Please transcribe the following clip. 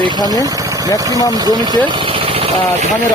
এখানে ম্যাক্সিমাম জমিতে ধানের।